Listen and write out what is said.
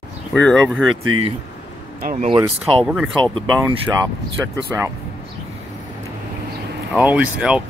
We are over here at the, I don't know what it's called. We're going to call it the Bone Shop. Check this out. All these elk.